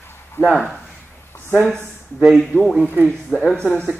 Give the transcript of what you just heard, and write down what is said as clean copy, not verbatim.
Now, since they do increase the insulin.